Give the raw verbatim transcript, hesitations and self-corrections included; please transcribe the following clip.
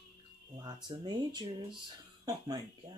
Lots of majors. Oh my God.